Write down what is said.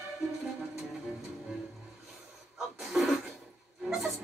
Oh, this is